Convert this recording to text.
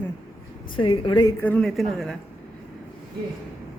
असं एवढं हे करून येते ना जरा. ये.